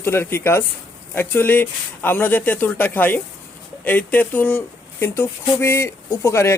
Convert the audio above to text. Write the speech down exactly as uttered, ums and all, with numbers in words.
তেঁতুলের কি কাজ? অ্যাকচুয়ালি আমরা যে তেঁতুলটা খাই, এই তেঁতুল কিন্তু খুবই উপকারী।